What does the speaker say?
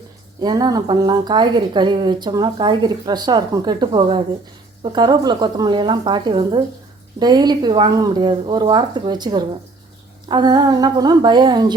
என்னென்ன பண்ணலாம்? காய்கறி கழுவி வச்சோம்னா காய்கறி ஃப்ரெஷ்ஷாக இருக்கும், கெட்டு போகாது. இப்போ கருவேப்பிலை கொத்தமல்லியெல்லாம் பாட்டி வந்து டெய்லி போய் வாங்க முடியாது, ஒரு வாரத்துக்கு வச்சுக்கிருவேன். அதனால் என்ன பண்ணுவேன், பயோ.